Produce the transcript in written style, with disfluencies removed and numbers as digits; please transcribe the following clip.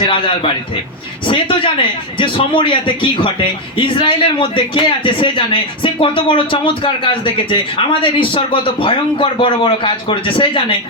রাজার বাড়িতে। সে তো জানে যে শমরিয়াতে কি ঘটে, ইসরায়েলের মধ্যে কে আছে সে জানে, সে কত বড় চমৎকার কাজ দেখেছে, আমাদের ঈশ্বর কত ভয়ঙ্কর বড় বড় কাজ করেছে সে জানে।